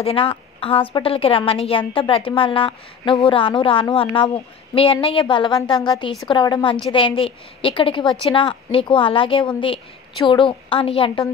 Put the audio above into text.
వదిన హాస్పిటల్కి రమ్మని ఎంత బ్రతిమాలినా నువ్వు రాను రాను అన్నావు. మీ అన్నయ్య బలవంతంగా తీసుకురావడం మంచిదైంది. ఇక్కడికి వచ్చినా నీకు అలాగే ఉంది చూడు అని అంటుంది.